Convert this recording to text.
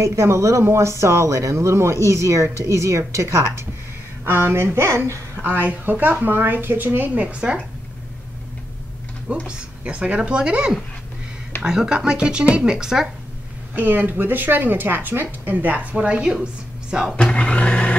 Make them a little more solid and a little more easier to cut. And then I hook up my KitchenAid mixer. Oops, guess I gotta plug it in. I hook up my KitchenAid mixer and with a shredding attachment, and that's what I use. So.